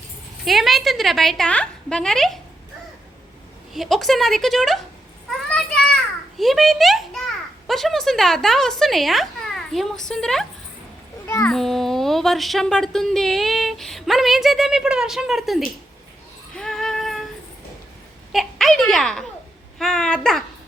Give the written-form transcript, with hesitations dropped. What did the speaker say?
ఏమైతుందిరా బయట బంగారి? ఒకసారి నా దిక్కు చూడు. ఏమైంది? వర్షం వస్తుందా? దా వస్తున్నాయా? ఏమొస్తుందిరా? అమ్మో, వర్షం పడుతుంది. మనం ఏం చేద్దాం ఇప్పుడు? వర్షం పడుతుంది. ఐడియా. దా.